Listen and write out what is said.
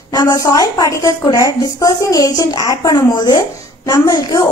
நம்ம soil particles கூட dispersing agent add பண்ணும்போது நம்மளுக்கு